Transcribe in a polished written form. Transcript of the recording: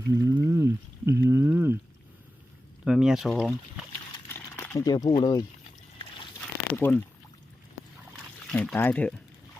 ตัวเมียสอง ไม่เจอผู้เลย ทุกคน ให้ตายเถอะ